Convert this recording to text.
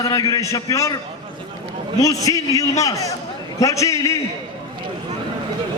Adına güreş yapıyor. Muhsin Yılmaz, Kocaeli.